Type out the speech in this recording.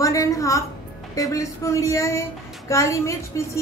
1.5 table spoon लिया है। काली मिर्च पिसी।